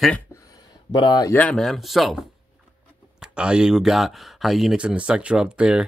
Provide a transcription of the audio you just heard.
But yeah, man. So, yeah, you got Hyenix and Insectra up there.